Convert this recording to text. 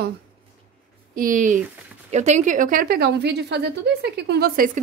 E eu quero pegar um vídeo e fazer tudo isso aqui com vocês, que